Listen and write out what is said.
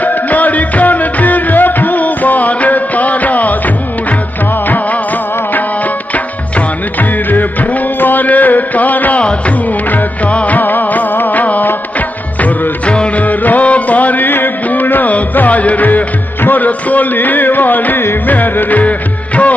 મારી કાનજી રે ફુવારે તારા ધૂણતા, કાનજી રે ફુવારે તારા ધૂણતા. કરજણ રબારી ગુણ ગાય રે મરતોલી વાળી મેર રે.